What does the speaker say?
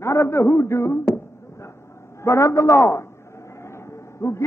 Not of the hoodoo, but of the Lord, who